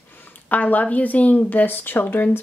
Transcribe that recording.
I love using this children's